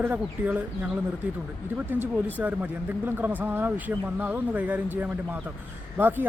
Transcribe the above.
കുട്ടികൾ ഞങ്ങൾ നിർത്തിയിട്ടുണ്ട്. 25 പോലീസുകാർ മതി. എന്തെങ്കിലും ക്രമസമാധാന വിഷയം വന്നാൽ അതൊന്ന് കൈകാര്യം ചെയ്യാൻ വേണ്ടി മാത്രം. ബാക്കി.